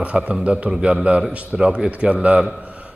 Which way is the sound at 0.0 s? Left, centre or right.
Right.